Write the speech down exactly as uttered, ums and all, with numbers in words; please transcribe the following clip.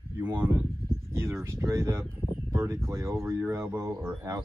You want it either straight up vertically over your elbow or out.